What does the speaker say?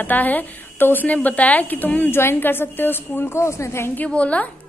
है। तो उसने बताया कि तुम ज्वाइन कर सकते हो स्कूल को, उसने thank you बोला।